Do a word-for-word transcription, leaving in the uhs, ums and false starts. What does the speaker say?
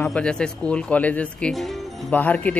पर जैसे school colleges की बाहर की।